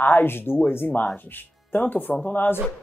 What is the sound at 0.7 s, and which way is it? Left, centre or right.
Speech, left.